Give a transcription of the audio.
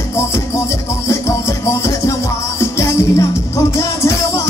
ของแท้ของแท้ของแท้ของแท้ของแท้แท้ว่าแกนี่นะของแท้แท้ว่า